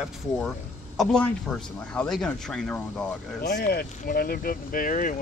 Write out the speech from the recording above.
For a blind person, like how are they going to train their own dog? Well, I had, when I lived up in the Bay Area,